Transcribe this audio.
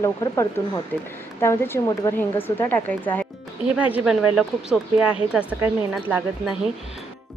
लवकर परतून होते. त्यामध्ये चिमूटभर हिंगसुद्धा टाकायचं आहे. ही भाजी बनवायला खूप सोपी आहे, जास्त काही मेहनत लागत नाही.